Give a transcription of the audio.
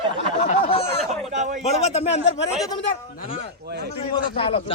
બળવા, તમે અંદર ફરે છો તમે તાર? શૂટિંગમાં તો ચાલો.